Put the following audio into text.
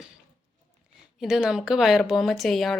ഇത് നമുക്ക് വയർ ബോമ ചെയ്യാനുള്ള.